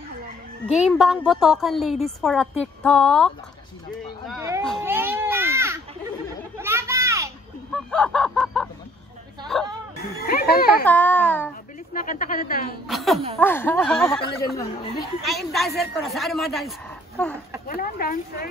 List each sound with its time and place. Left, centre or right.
0.8 s a woman's voice: centre
4.4 s speech: centre
4.6 s baby cry: centre
6.6 s children playing: centre
7.7 s a sound: centre
10.2 s a child's voice: left
10.9 s a woman's voice: centre
11.9 s speech: left
12.8 s a woman's voice: centre
17.6 s speech: left